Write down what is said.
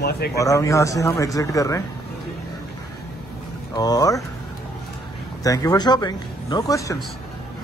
और हम यहाँ से हम एग्जिट कर रहे हैं और thank you for shopping, no questions.